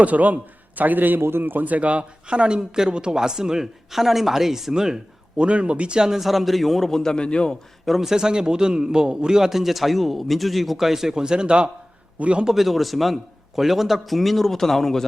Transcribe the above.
것처럼 자기들의 모든 권세가 하나님께로부터 왔음을, 하나님 아래에 있음을 오늘 뭐 믿지 않는 사람들의 용어로 본다면요, 여러분 세상의 모든 뭐 우리와 같은 이제 자유민주주의 국가에서의 권세는 다 우리 헌법에도 그렇지만 권력은 다 국민으로부터 나오는 거잖아요.